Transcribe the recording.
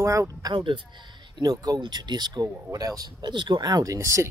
Out of, you know, going to disco or what else. Let us go out in the city.